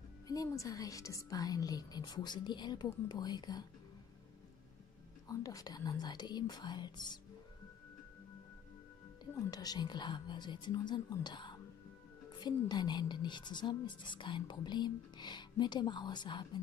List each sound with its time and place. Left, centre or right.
0.3 s a woman's voice: centre
5.3 s a woman's voice: centre
9.2 s a woman's voice: centre